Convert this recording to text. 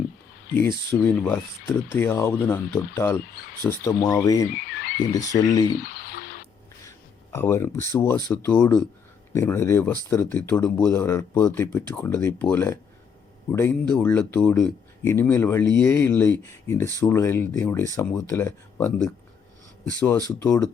இயேசுவின் வஸ்திரத்தையாவது நான் தொட்டால் சுஸ்தமாவேன் என்று சொல்லி அவர் விசுவாசத்தோடு தேவனுடைய வஸ்திரத்தை தொடும்போது அவர் அற்புதத்தை பெற்றுக்கொண்டதைப் போல, உடைந்த உள்ளத்தோடு இனிமேல் வழியே இல்லை என்ற சூழ்நிலையில் தேவனுடைய சமூகத்தில் வந்து விசுவாசத்தோடு.